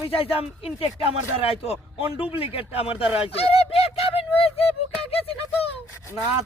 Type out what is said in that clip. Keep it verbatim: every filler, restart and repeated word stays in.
আমি চাইতাম ইনটেকটা আমার দ্বারা আইতো, অন ডুপ্লিকেটটা আমার দ্বারা আইতো। আরে বেকাবিন হয়েছে, বুকা গেছি না তো। না।